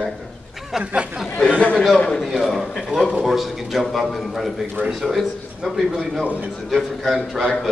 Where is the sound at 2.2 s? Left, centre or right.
Centre.